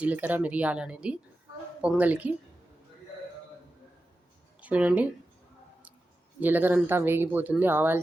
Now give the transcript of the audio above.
జీలకర్ర మిరియాలు అనేది పొంగల్కి. చూడండి, జీలకర్ర అంతా వేగిపోతుంది, ఆవాలు.